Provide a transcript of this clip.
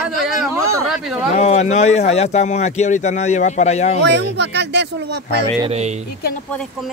No, no, hija, ya estamos aquí, ahorita nadie va para allá, hombre. Oye, un guacal de eso lo voy a poder. A ver, ey. Y que no puedes comer.